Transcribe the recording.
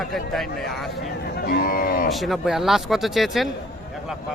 80-90। আর last কত চেয়েছেন?